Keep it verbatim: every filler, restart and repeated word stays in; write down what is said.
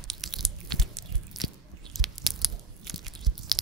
(no speech)